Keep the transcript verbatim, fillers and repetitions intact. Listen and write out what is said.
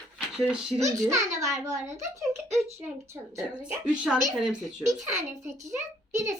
Şöyle şirin bir. Üç tane var bu arada çünkü üç renk challenge Evet. olacak. Üç tane kalem seçiyoruz. Bir tane seçeceğiz. Biri.